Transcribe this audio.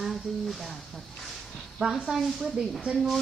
Di Đà Phật. Vãng sanh quyết định chân ngôn.